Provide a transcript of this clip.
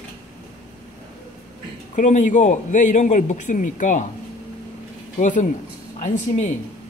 그러면 이거 왜 이런 걸 묶습니까? 그것은 안심이.